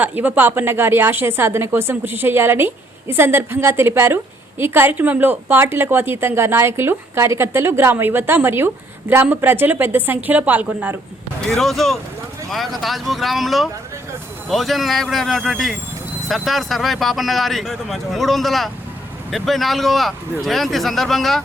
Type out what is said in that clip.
యువ పాపన్న గారి ఆశయ సాధన కోసం కృషి చేయాలని ఈ సందర్భంగా తెలిపారు. ఈ కార్యక్రమంలో పార్టీలకు అతీతంగా నాయకులు, కార్యకర్తలు, గ్రామ యువత మరియు గ్రామ ప్రజలు పెద్ద సంఖ్యలో పాల్గొన్నారు. ఈరోజు మా యొక్క తాజ్పూర్ గ్రామంలో బహుజన నాయకుడైనటువంటి సర్దార్ సర్వాయి పాపన్న గారి 374వ జయంతి సందర్భంగా.